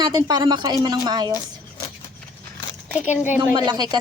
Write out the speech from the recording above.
Natin para makain mo ng maayos. I can Nung malaki ka.